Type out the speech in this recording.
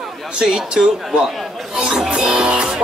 3, 2, 1.